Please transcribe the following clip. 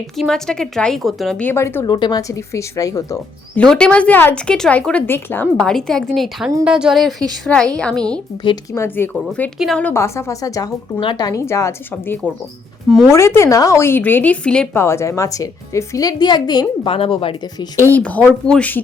ভেটকি মাছটাকে ট্রাই করতো না, বিয়ে বাড়িতেও লোটে মাছেরই ফিশ ফ্রাই হতো। লোটে মাছ দিয়ে আজকে ট্রাই করে দেখলাম, বাড়িতে একদিন এই ঠান্ডা জলের ফিশ ফ্রাই আমি ভেটকি মাছ দিয়ে করবো। ভেটকি না হলেও বাসা ফাসা যা হোক, টুনা টানি যা আছে সব দিয়ে করবো। মোড়েতে না ওই রেডি ফিলেট পাওয়া যায় মাছের, এই ফিলেট দিয়ে একদিন বানাবো বাড়িতে ফিশ। এই ভরপুর।